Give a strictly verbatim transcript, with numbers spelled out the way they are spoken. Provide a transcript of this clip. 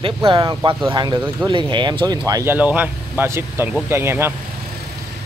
Tiếp qua cửa hàng được cứ liên hệ em số điện thoại Zalo ha, bao ship toàn quốc cho anh em ha.